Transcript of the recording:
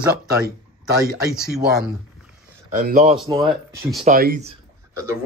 Update, day 81. And last night she stayed at the